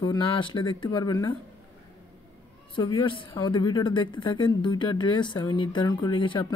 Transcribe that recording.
তো না আসলে দেখতে পারবেন না। সো ভিউয়ার্স, আমাদের ভিডিওটা দেখতে থাকেন। দুইটা ড্রেস আমি নির্ধারণ করে রেখেছি আপনার।